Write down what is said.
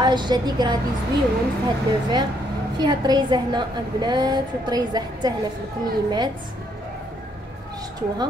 جا dégradé زويون في هاد le vert، فيها طريزه هنا البنات وطريزه حتى هنا في الكميمات، شفتوها.